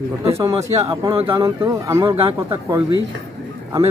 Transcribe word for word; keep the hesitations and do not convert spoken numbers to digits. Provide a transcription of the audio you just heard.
ଗୋଟେ ସମସ୍ୟା ଆପଣ ଜାଣନ୍ତୁ, ଆମ ଗାଁ କଥା କହିବି। ଆମେ।